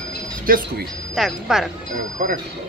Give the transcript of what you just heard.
В Тискові? Так, в барах. В барах.